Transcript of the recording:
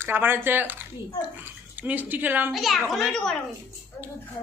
তারপরে হচ্ছে মিষ্টি খেলাম রকমের। গরম।